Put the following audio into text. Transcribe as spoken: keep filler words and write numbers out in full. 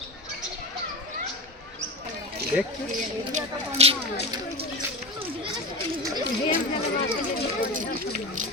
দেখ।